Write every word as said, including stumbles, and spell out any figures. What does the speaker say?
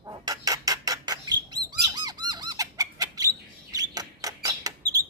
(no speech)